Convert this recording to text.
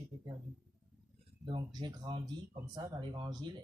J'étais perdu. Donc j'ai grandi comme ça dans l'évangile.